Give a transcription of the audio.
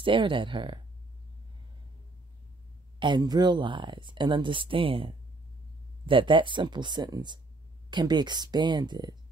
Stared at her and realize and understand that that simple sentence can be expanded.